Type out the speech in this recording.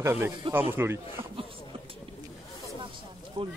Geeft niks. Appelsnoerie.